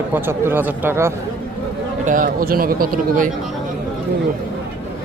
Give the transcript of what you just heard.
75,000 টাকা। এটা ওজন হবে কতটুকু ভাই?